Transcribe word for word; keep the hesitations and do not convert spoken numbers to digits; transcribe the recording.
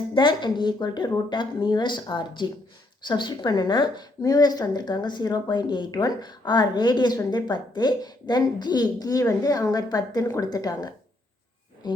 Than and equal to root of mu s R G. Substitute பண்ணுனா mu s வந்திருக்காங்க zero point eight one, R radius வந்து பத்து, தென் G G வந்து அவங்க பத்துன்னு கொடுத்துட்டாங்க.